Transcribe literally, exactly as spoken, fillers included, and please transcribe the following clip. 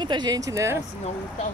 Muita gente, né? Assim, não, o carro.